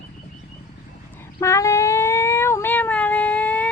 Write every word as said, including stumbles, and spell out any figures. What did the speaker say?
มาแล้ว แม่มาแล้